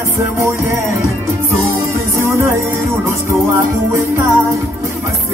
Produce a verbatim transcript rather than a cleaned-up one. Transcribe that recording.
Essa mulher, sou um prisioneiro, não estou a aguentar.